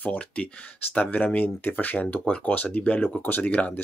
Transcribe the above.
Forti sta veramente facendo qualcosa di bello, qualcosa di grande.